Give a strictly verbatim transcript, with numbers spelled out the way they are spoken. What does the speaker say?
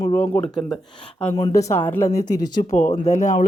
മുഴുവൻ കൊടുക്കുന്നത്. അതുകൊണ്ട് സാരില്ല, നീ തിരിച്ചു പോ. എന്തായാലും അവൾ.